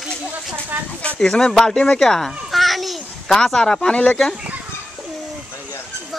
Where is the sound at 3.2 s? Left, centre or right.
Centre.